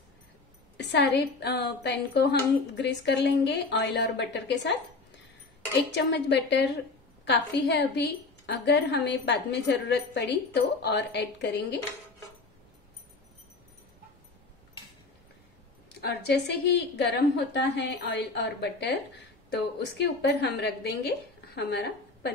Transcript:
सारे पैन को हम ग्रीस कर लेंगे ऑयल और बटर के साथ। 1 चम्मच बटर काफी है अभी, अगर हमें बाद में जरूरत पड़ी तो और ऐड करेंगे। और जैसे ही गरम होता है ऑयल और बटर तो उसके ऊपर हम रख देंगे हमारा।